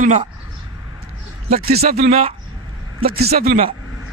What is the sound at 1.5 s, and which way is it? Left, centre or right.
Speech, right.